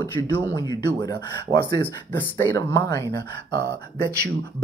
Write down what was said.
What you're doing when you do it. Watch this. The state of mind that you